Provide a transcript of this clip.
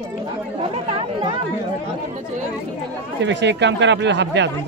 त्यापेक्षा एक काम करा, आपल्याला हाफ द्या अजून.